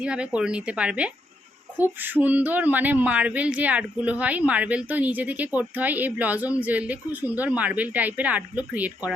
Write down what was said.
ইজিভাবে করে নিতে পারবে। খুব সুন্দর মানে মার্বেল যে আর্টগুলো হয়, মার্বেল তো নিজে থেকে করতে হয়, এই ব্লসম জেল দিয়ে খুব সুন্দর মার্বেল টাইপের আর্টগুলো ক্রিয়েট করা।